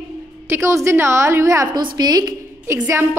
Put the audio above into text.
ٹھیک ہے، اس دے نال you have to speak example.